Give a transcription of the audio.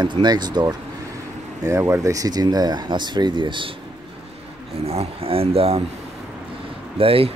Next door, yeah, where they sit in there, that's Threediers, you know, and they